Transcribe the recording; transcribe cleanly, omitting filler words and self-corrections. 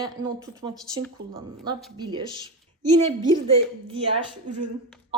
Not tutmak için kullanılabilir. Yine bir de diğer ürün.